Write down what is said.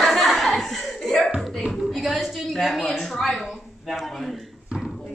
You guys didn't give me a trial. That one.